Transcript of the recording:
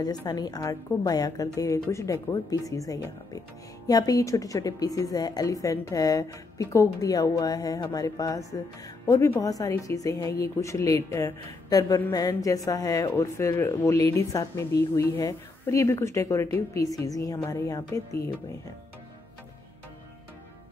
Rajasthani art को बयां करते हुए कुछ डेकोर पीसीज है यहाँ पे। यहाँ पे ये छोटे छोटे पीसीज है, एलिफेंट है, पिकॉक दिया हुआ है हमारे पास, और भी बहुत सारी चीज़ें हैं। ये कुछ टर्बन मैन जैसा है और फिर वो लेडीज साथ में दी हुई है, और ये भी कुछ डेकोरेटिव पीसीज ही हमारे यहाँ पे दिए हुए हैं।